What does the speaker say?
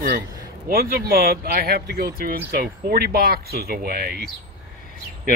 Room. Once a month, I have to go through and throw 40 boxes away. You